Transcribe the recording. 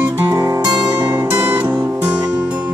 (no speech)